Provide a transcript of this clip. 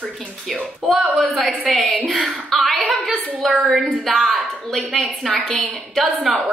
Freaking cute. What was I saying? I have just learned that late night snacking does not work.